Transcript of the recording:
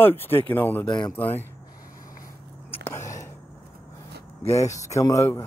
Sticking on the damn thing. Gas is coming over.